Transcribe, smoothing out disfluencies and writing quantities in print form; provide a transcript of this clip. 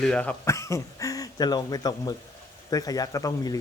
เรือครับ จะลงไปตกหมึกด้วยคายักก็ต้องมีเรือ